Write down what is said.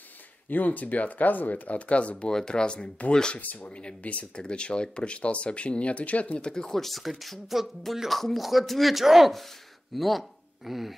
И он тебе отказывает, а отказы бывают разные. Больше всего меня бесит, когда человек прочитал сообщение, не отвечает, мне так и хочется сказать: чувак, бляха-муха, ответь, а! Но